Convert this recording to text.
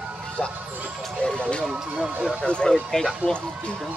ចាក់ ទៅកែពោះ។